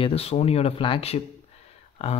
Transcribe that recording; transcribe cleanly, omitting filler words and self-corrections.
சோனியோட flagship.